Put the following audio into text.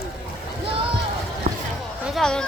괜찮아.